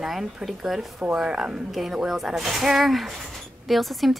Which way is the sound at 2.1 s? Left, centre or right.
Centre.